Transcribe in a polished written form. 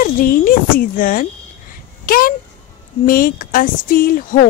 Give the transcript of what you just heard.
Rainy season can make us feel home.